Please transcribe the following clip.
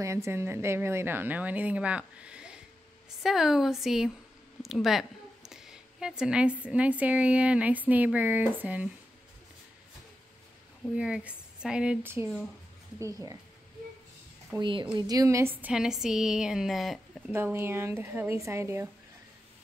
Plants in that they really don't know anything about. So we'll see. But yeah, it's a nice, nice area, nice neighbors, and we are excited to be here. We do miss Tennessee and the land, at least I do.